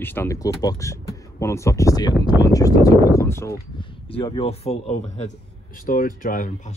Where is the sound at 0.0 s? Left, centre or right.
Centre.